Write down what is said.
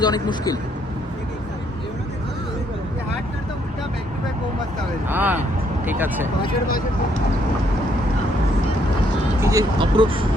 অনেক মুশকিল। হ্যাঁ, ঠিক আছে। কি যে অপরূপ।